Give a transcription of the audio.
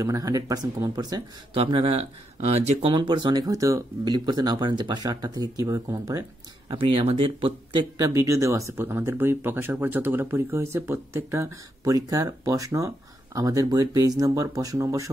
মানে 100% কমন পড়ছে। তো আপনারা যে কমন পড়ছে অনেক হয়তো বিলিভ করতে নাও পারেন যে 508টা থেকে কিভাবে কমন পড়ে। আপনি আমাদের প্রত্যেকটা ভিডিও দেওয়া আছে, আমাদের বই প্রকাশের পর যতগুলো পরীক্ষা হয়েছে প্রত্যেকটা পরীক্ষার প্রশ্ন আমাদের বইয়ের পেজ নম্বর, প্রশ্ন নম্বর।